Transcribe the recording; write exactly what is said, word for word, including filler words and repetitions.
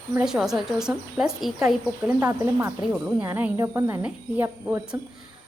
നമ്മുടെ ശ്വാസോച്ഛ്വാസം പ്ലസ് ഈ കൈ പൊക്കലും താത്തലും മാത്രമേ ഉള്ളൂ. ഞാൻ അതിന്റെ ഒപ്പം തന്നെ ഈ അപ്വേർഡ്സും.